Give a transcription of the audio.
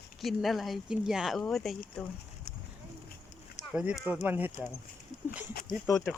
กินอะไรกินยาโอ้ยแต่อีตูน ก็ยึดตัวมันเฮ็ดหยังยึดตัวเจ้า